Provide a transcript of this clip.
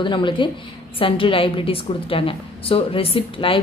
நம்மளுக்கு sundry liabilities கொடுத்துட்டாங்க. So receipt.